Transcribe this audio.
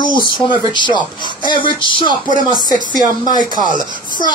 Loose from every trap. Every trap weh dem a set fi yuh, Michael.